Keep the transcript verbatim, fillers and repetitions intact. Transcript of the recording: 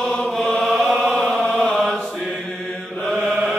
Βασιλέα.